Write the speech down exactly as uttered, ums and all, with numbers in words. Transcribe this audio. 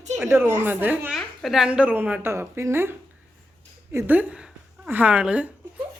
ഒരു റൂം അത് രണ്ട് റൂമാട്ടോ. പിന്നെ ഇത് ഹാള്.